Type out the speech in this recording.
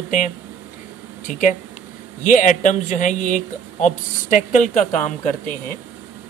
होते हैं, ठीक है। ये एटम्स जो हैं ये एक ऑब्स्टेकल का काम करते हैं।